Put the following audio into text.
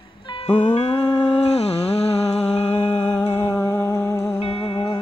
Oh.